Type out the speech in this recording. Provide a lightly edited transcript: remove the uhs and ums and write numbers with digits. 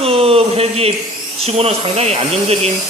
헬기 치고는 상당히 안정적인.